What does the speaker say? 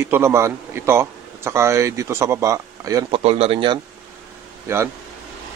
Ito naman, ito, at saka dito sa baba, ayan, putol na rin yan. Yan.